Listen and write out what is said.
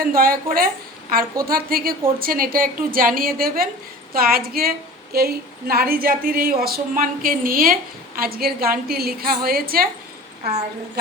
দয়া করে, আর কোথা থেকে করছেন এটা একটু জানিয়ে দেবেন। তো আজকে এই নারী জাতির এই অসম্মানকে নিয়ে আজকের গানটি লেখা হয়েছে। আর।